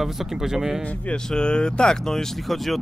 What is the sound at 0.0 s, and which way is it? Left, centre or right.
Speech, centre.